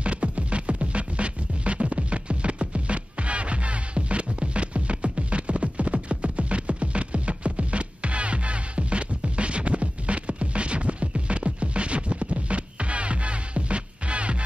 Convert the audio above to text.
(no speech)